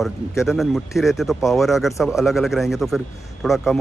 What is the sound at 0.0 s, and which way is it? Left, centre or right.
Speech, centre.